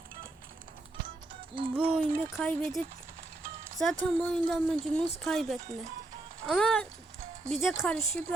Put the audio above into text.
Bu oyunda kaybedip, zaten bu oyunda amacımız kaybetmek. Ama bize karşı bir